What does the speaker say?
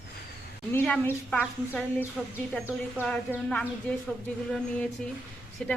নিরামিষ পাঁচমিশালি সবজিটা তৈরি করার জন্য আমি যে সবজিগুলো নিয়েছি সেটা